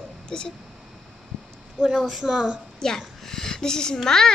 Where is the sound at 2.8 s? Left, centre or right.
Centre.